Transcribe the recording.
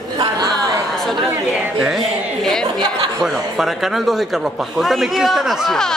Nosotros bien. ¿Eh? Bien, bien. Bueno, para Canal 2 de Carlos Paz, contame qué están haciendo.